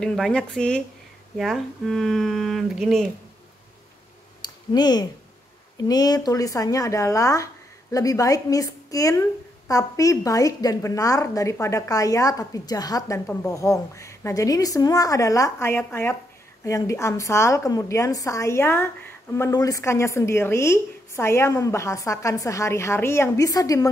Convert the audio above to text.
Banyak sih ya. Begini. Ini tulisannya adalah lebih baik miskin tapi baik dan benar daripada kaya tapi jahat dan pembohong. Nah, jadi ini semua adalah ayat-ayat yang di Amsal, kemudian saya menuliskannya sendiri, saya membahasakan sehari-hari yang bisa.